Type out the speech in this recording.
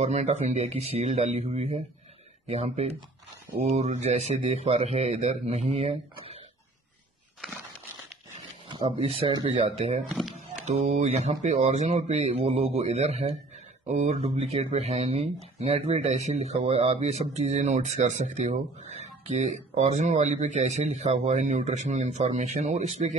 Government of India की seal डाली हुई है यहाँ पे, और जैसे देख पा रहे हैं इधर नहीं है। अब इस साइड पे जाते हैं तो यहाँ पे ओरिजिनल पे वो लोगो इधर है और डुप्लीकेट पे है नहीं। नेटवेट ऐसे लिखा हुआ है। आप ये सब चीज़ें नोटिस कर सकते हो कि ओरिजिनल वाली पे कैसे लिखा हुआ है न्यूट्रिशनल इंफॉर्मेशन और इस पे।